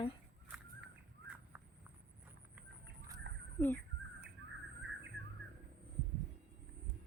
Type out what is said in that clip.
เนี่ย